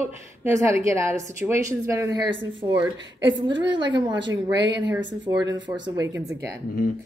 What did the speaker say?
Knows how to get out of situations better than Harrison Ford. It's literally like I'm watching Rey and Harrison Ford in The Force Awakens again.